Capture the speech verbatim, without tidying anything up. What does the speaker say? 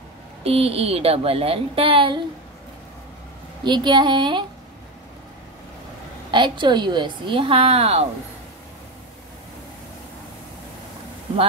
T E double L tell. ये क्या है? H O U S E house.